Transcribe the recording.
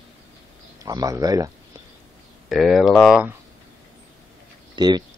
A mais velha, ela teve.